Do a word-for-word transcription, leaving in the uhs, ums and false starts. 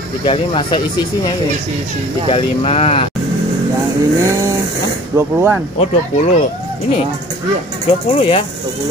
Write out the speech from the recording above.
tiga puluh lima seisi-isinya ini. Isi-isinya. tiga puluh lima. Yang ini dua puluhan. Oh, dua puluh. Ini? Ah, iya. dua puluh ya? dua puluh.